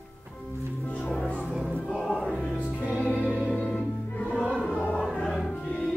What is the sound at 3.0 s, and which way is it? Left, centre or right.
Choir, left.